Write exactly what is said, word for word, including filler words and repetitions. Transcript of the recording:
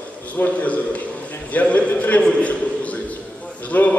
Дозвольте, я завершу. Я, ми підтримуємо цю пропозицію. Можливо,